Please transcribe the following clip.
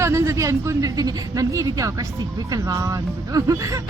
ಒಂದೊಂದ್ಸತಿ ಅನ್ಕೊಂಡಿರ್ತೀನಿ, ನನಗೆ ಈ ರೀತಿ ಅವಕಾಶ ಸಿಗ್ಬೇಕಲ್ವಾ ಅಂದ್ಬಿಟ್ಟು.